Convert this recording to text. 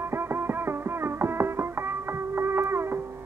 (no speech)